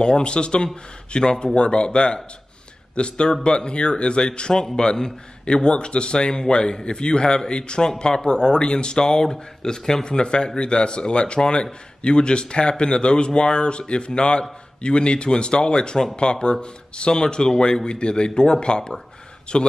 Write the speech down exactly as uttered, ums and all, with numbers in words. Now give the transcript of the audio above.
Alarm system, so you don't have to worry about that. This third button here is a trunk button. It works the same way. If you have a trunk popper already installed that's come from the factory that's electronic, you would just tap into those wires. If not, you would need to install a trunk popper similar to the way we did a door popper. So